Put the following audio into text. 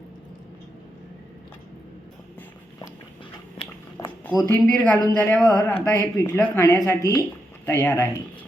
कोथिंबीर घालून झाल्यावर आता हे पिठलं खाण्यासाठी तयार आहे.